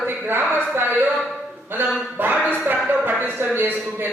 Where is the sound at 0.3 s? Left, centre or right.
Right.